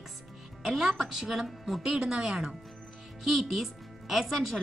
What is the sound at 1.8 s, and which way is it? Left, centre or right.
A woman's voice, centre.